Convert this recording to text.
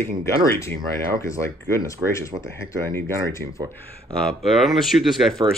Taking gunnery team right now because, like, goodness gracious, what the heck do I need gunnery team for? But I'm going to shoot this guy first.